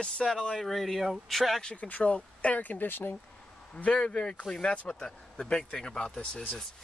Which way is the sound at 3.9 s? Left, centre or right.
Left.